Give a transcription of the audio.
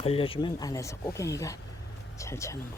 벌려주면 안에서 꼬갱이가 잘 차는 거예요.